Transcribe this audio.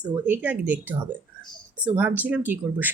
তো একে আগে দেখতে হবে। সো ভাবছিলাম কী করবো।